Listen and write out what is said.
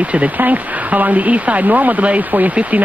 To the tanks along the east side, normal delays for you 59.